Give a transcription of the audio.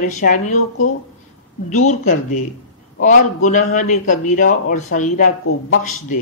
परेशानियों को दूर कर दे और गुनाहान कबीरा और सगीरा को बख्श दे।